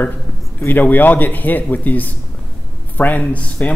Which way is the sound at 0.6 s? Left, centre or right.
Left.